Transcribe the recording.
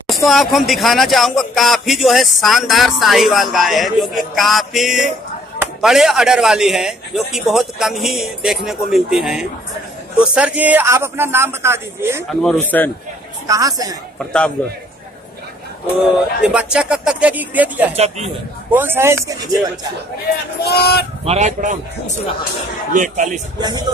दोस्तों आपको हम दिखाना चाहूंगा काफी जो है शानदार साहिवाल गाय है, जो कि काफी बड़े अडर वाली है, जो कि बहुत कम ही देखने को मिलती हैं। तो सर जी आप अपना नाम बता दीजिए। अनवर हुसैन। कहाँ से हैं? प्रतापगढ़। तो ये बच्चा कब तक देगी? दे दिया है? बच्चा दी है। कौन सा है इसके नीचे बच्चा? महाराज प्रणाम। ये 41।